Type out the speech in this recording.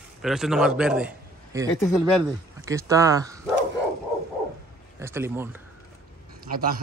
Pero este es nomás verde. Miren. Este es el verde. Aquí está este limón. Ahí está.